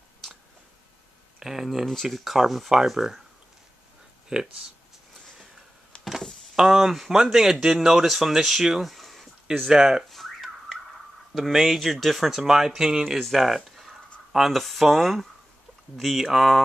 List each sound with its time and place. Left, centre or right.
1.4 s speech: centre
4.3 s speech: centre
5.9 s power windows: left
6.5 s speech: centre
9.5 s speech: centre
10.0 s car alarm: centre
11.3 s speech: centre
12.4 s speech: centre
13.7 s writing: centre
14.3 s speech: centre